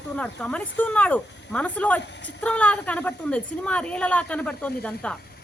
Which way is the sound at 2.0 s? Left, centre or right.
Left.